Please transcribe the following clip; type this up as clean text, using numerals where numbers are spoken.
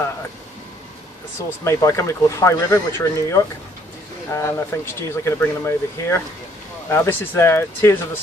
A sauce made by a company called High River, which are in New York, and I think Stu's looking at bringing them over here. Now this is their Tears of the